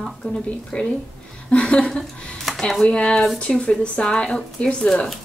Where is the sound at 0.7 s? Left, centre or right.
Left.